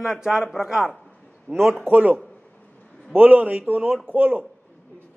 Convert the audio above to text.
ચાર પ્રકાર. નોટ ખોલો, બોલો નહીં તો નોટ ખોલો.